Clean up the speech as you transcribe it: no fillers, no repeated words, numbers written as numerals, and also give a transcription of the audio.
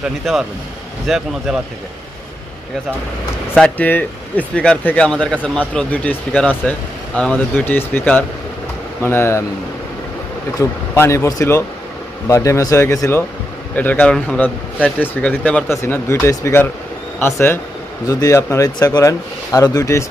নিতে পারবেন যে কোনো জেলা থেকে, ঠিক আছে। চারটি স্পিকার থেকে আমাদের কাছে মাত্র দুইটি স্পিকার আছে, আর আমাদের দুইটি স্পিকার মানে একটু পানি পড়ছিল বা ড্যামেজ হয়ে গেছিলো, এটার কারণে আমরা চারটি স্পিকার দিতে পারতাছি না। দুইটা স্পিকার আছে, যদি আপনারা ইচ্ছা করেন আরও দুইটি।